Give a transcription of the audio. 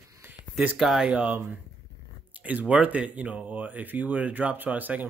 This guy is worth it, you know, or if you were to drop to our second